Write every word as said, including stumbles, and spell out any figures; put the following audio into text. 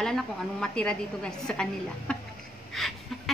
Na kung anong matira dito guys sa kanila.